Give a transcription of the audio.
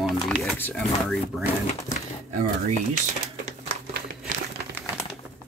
On the XMRE brand MREs.